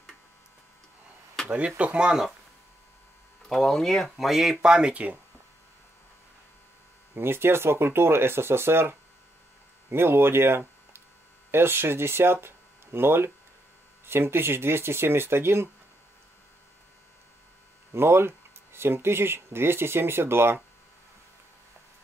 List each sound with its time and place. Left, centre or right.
1.8 s speech: centre
3.4 s speech: centre; by 5.2 s right
7.2 s speech: right
17.9 s speech: right